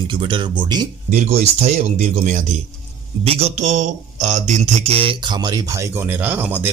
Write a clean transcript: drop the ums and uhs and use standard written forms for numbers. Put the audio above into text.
ইনকিউবেটরের body দীর্ঘস্থায়ী এবং দীর্ঘমেয়াদী। বিগত দিন থেকে খামারি ভাইগণেরা আমাদের